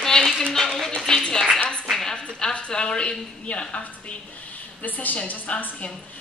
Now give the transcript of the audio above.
Man, you can know all the details. Ask him after the session. Just ask him.